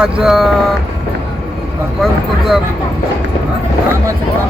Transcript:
आज परमपूज्य.